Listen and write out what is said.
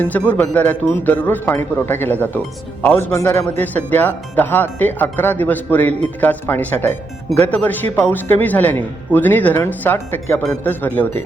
चिंचपूर बंधाऱ्यातून दररोज पाणी पुरवठा केला जातो. औज बंधाऱ्यामध्ये सध्या 10 ते 11 दिवस पुरेल इतकाच पाणीसाठा आहे. गतवर्षी पाऊस कमी झाल्याने उजनी धरण 60%पर्यंतच भरले होते.